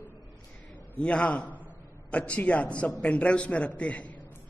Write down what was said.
यहाँ अच्छी याद सब पेन ड्राइव्स में रखते हैं।